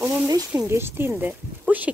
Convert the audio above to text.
10-15 gün geçtiğinde bu şekilde.